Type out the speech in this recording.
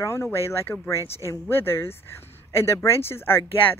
Thrown away like a branch and withers, and the branches are gathered.